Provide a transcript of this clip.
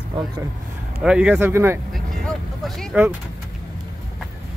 Okay. All right, you guys have a good night. Thank you. Oh.